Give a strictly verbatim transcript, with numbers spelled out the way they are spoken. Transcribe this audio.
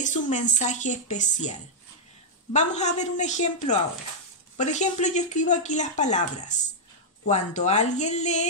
Es un mensaje especial. Vamos a ver un ejemplo ahora. Por ejemplo, yo escribo aquí las palabras. Cuando alguien lee,